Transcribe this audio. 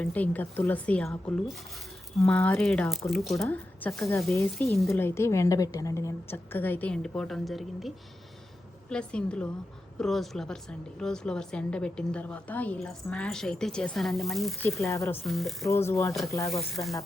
అంటే ఇంకా తులసి ఆకులు, మారేడు ఆకులు కూడా చక్కగా వేసి ఇందులో అయితే ఎండబెట్టానండి నేను. చక్కగా అయితే ఎండిపోవటం జరిగింది. ప్లస్ ఇందులో రోజ్ ఫ్లవర్స్ అండి. రోజ్ ఫ్లవర్స్ ఎండబెట్టిన తర్వాత ఇలా స్మాష్ అయితే చేశానండి. మంచి ఫ్లేవర్ వస్తుంది, రోజ్ వాటర్ లాగా వస్తుందండి. ఆ.